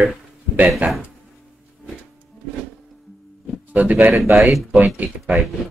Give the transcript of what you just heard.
Beta. So, divided by 0.85.